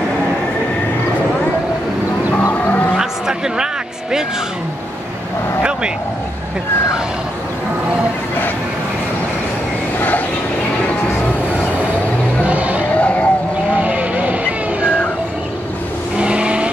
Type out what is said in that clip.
I'm stuck in rocks, bitch. Help me.